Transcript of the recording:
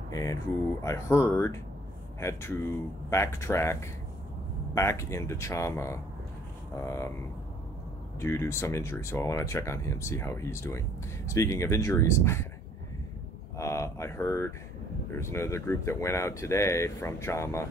And who I heard had to backtrack back into Chama due to some injury. So I want to check on him, see how he's doing. Speaking of injuries, I heard there's another group that went out today from Chama.